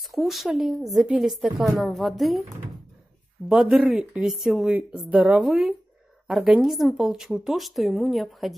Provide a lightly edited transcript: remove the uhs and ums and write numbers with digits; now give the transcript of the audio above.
Скушали, запили стаканом воды, бодры, веселы, здоровы. Организм получил то, что ему необходимо.